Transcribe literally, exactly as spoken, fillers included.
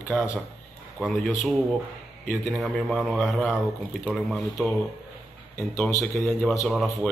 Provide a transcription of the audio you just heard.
Casa. Cuando yo subo, ellos tienen a mi hermano agarrado, con pistola en mano y todo. Entonces querían llevárselo a la fuerza.